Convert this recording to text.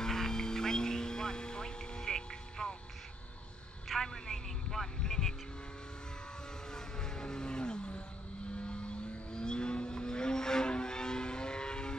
Pack 21.6 volts. Time remaining 1 minute.